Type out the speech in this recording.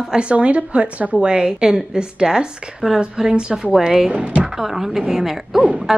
I still need to put stuff away in this desk, but I was putting stuff away. Oh, I don't have anything in there. Ooh, I